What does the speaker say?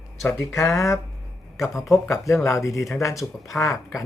สวัสดีครับ กลับมาพบกับเรื่องราวดีๆ ทางด้านสุขภาพการ